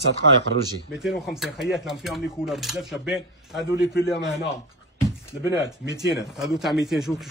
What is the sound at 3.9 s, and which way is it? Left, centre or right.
Speech, left.